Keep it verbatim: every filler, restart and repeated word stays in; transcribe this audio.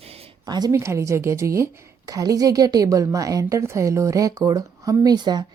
પાંચમી ખાલી જગ્યા જોઈએ. ખાલી જગ્યા ટેબલમાં એન્ટર થયેલો રેકોર્ડ હંમેશા.